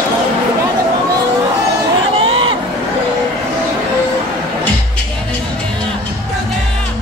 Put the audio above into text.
Obrigada, Pamela!